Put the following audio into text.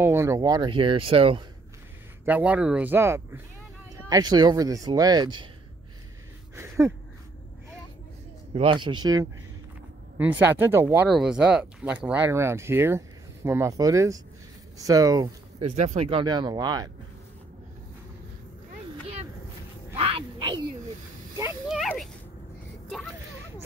Underwater here, so that water rose up actually over this ledge. You lost your shoe? And so I think the water was up like right around here where my foot is. So it's definitely gone down a lot.